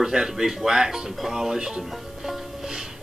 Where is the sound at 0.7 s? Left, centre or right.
Centre.